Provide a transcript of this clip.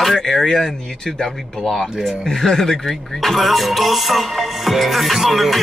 Other area in YouTube that would be blocked. Yeah. The Greek. Δεν θυμάμαι.